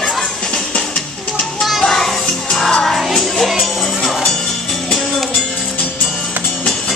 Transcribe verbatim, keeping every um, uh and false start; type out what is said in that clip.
What are you thankful for?